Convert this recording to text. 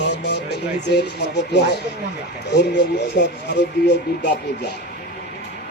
ধর্মাবলম্বীদের সর্ববৃহৎ ধর্মীয় উৎসব শারদীয় দুর্গাপূজা।